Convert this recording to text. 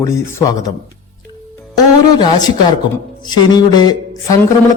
കൂടി സ്വാഗതം. ഓരോ രാശിക്കാർക്കും ശനിയുടെ സംക്രമണ.